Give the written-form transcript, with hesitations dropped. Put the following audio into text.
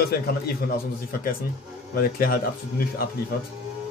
Werden kann man eh von aus unserer Sicht vergessen, weil Leclerc halt absolut nicht abliefert.